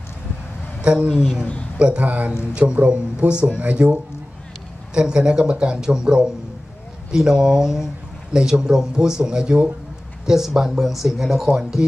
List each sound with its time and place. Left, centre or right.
1.2 s speech: centre
1.8 s speech: right; by 11.4 s centre